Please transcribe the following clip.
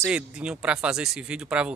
Cedinho para fazer esse vídeo para